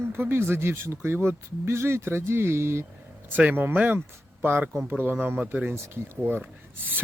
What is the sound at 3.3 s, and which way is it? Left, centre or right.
Speech, right.